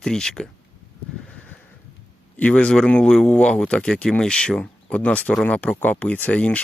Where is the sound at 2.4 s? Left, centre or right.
Centre.